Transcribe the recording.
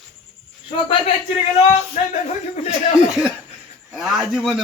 সোহাগ ভাই পেট চিরে গেল। নাই। আজীবনে।